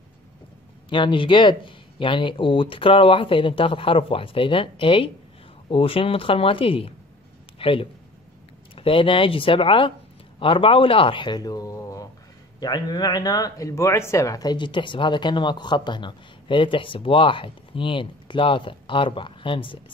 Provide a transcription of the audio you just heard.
يعني إيش قد؟ يعني وتكرار واحد، فإذا تاخذ حرف واحد، فإذا A، وشنو المدخل مالتي؟ D. حلو. فإذا اجي 7 4 وال R. حلو، يعني بمعنى البعد 7، فيجي تحسب هذا كأنه ماكو خط هنا، فإذا تحسب 1 2 3 4 5.